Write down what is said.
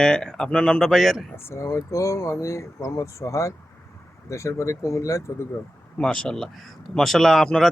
আপনার নামটা ভাইয়ার? আসসালামু আলাইকুম, আমি মোহাম্মদ সোহাগ, দেশের বাড়ি কুমিল্লায় চৌদ্দগ্রাম। মাশাল্লাহ, মাশাল্লাহ। আপনারা।